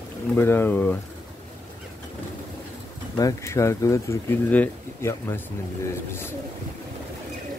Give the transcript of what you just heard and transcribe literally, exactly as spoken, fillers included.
Bravo. Bak şarkılı türkülü de yapmasını biliriz biz.